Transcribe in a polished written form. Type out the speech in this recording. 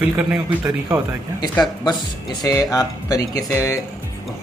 Fill करने का कोई तरीका होता है क्या? इसका बस इसे आप तरीके से।